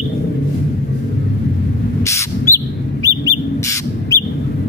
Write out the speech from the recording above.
(no speech)